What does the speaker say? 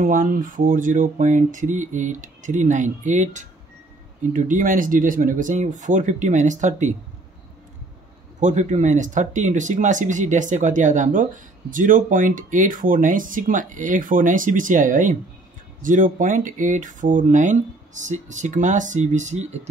140.38398 into D minus D dash भनेको चाहिँ 450 minus 30, 450 minus 30 into sigma CBC dash चाहिँ कति आयो त हाम्रो? 0.849 sigma 849 CBC आयो है। 0.849 sigma CBC यति।